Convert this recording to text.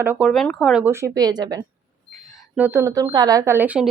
Order করবেন, ঘরে বসে পেয়ে যাবেন নতুন নতুন কালার কালেকশন।